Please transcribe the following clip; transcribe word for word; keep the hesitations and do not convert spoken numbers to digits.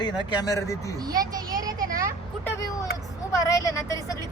ना कॅमेरा देते. यांच्या एरियात आहे ना, कुठं बी उ- उभा राहिलं ना तरी सगळी.